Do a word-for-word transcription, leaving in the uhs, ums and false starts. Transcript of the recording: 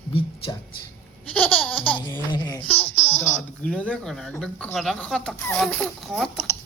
বিচ্চাচ। দাঁতগুলো দেখো না, একদম কড়া কত কত কত।